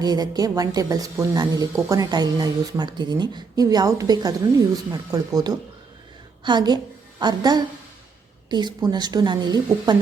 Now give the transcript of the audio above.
ಇದಕ್ಕೆ 1 table spoon ನಾನಿಲ್ಲಿ coconut ಆಯಿಲ್ನ use ಮಾಡ್ತಿದ್ದೀನಿ. ನೀವು ಯಾವ್ದು ಬೇಕಾದ್ರೂ ಯೂಸ್ ಮಾಡ್ಕೊಳ್ಬೋದು. ಹಾಗೆ ಅರ್ಧ ಟೀ ಸ್ಪೂನಷ್ಟು ನಾನಿಲ್ಲಿ ಉಪ್ಪನ್ನು.